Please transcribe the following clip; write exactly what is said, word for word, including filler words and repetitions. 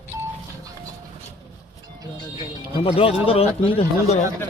ধরো, তুমি ধরো, তুমি ধরো, তুমি ধরো।